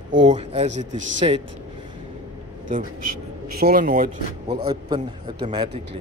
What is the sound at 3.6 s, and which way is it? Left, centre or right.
Speech, right.